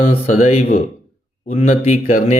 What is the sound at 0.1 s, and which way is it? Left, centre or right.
Speech, left.